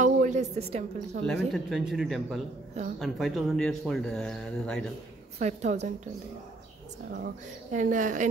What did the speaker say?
How old is this temple, Swamiji? 11th century temple and 5,000 years old this idol. 5,000. So, and